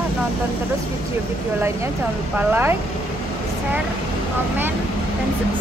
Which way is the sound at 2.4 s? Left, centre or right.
Centre.